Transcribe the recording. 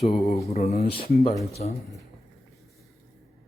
쪽으로는 신발장.